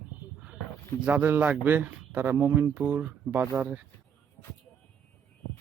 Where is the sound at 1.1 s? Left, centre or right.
Right.